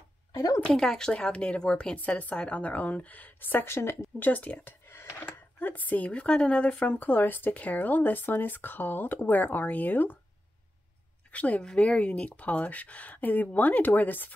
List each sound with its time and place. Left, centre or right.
0.3 s a sound: left
0.7 s a woman's voice: centre; by 4.1 s left
4.2 s a woman's voice: left
4.8 s a sound: left
5.2 s a woman's voice: left
11.3 s a woman's voice: centre